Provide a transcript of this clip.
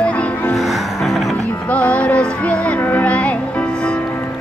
You've got us feeling right.